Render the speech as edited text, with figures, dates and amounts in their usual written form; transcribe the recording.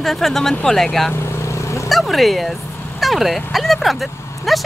Ten fenomen polega? No dobry jest, dobry, ale naprawdę nasze